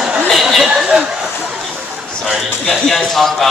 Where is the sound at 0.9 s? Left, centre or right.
Centre.